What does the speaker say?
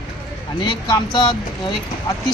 आणि एक आमचा एक अतिशय.